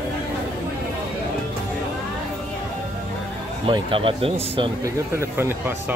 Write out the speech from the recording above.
Mãe, tava dançando, peguei o telefone com a